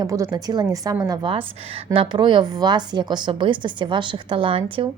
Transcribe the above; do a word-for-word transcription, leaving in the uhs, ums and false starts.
Будуть націлені саме на вас, на прояв вас як особистості, ваших талантів.